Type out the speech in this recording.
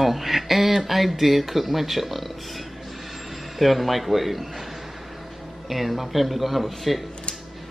Oh, and I did cook my chitlins. They're in the microwave. And my family gonna have a fit.